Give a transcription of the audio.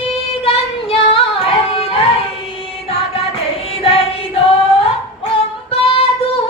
തികഞ്ഞ ഒമ്പതു.